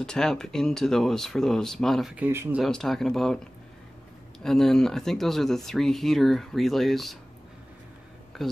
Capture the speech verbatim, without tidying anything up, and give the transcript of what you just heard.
Tap into those for those modifications I was talking about. And then I think those are the three heater relays, 'cause